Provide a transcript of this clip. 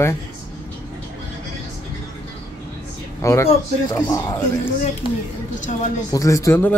Ahora, Hijo, pero es que si te di uno de a 500, chavalo. Pues le estoy dando la